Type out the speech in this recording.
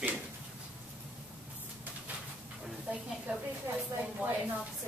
They can't go Because they point in opposite.